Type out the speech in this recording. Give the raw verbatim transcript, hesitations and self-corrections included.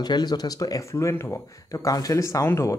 Culturally যথেষ্ট এফ্লুৱেণ্ট হ'ব, তেওঁ কালচাৰেলি চাউণ্ড হ'ব।